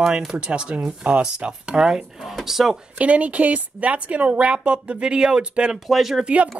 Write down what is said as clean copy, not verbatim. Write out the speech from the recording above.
For testing stuff. All right. So in any case, that's going to wrap up the video. It's been a pleasure. If you have